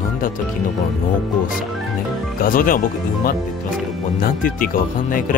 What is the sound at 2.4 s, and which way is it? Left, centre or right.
Speech, left.